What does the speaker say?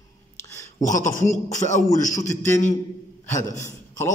وخطفوك في أول الشوط الثاني هدف. خلاص.